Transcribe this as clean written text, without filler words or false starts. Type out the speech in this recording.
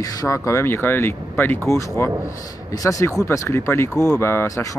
Chats quand même, il y a quand même les palicots je crois. Et ça c'est cool parce que les palicots, bah, ça change.